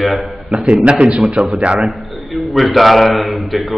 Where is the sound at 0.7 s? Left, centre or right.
Right.